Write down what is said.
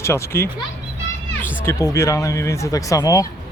Dzieciaczki. Wszystkie poubierane mniej więcej tak samo.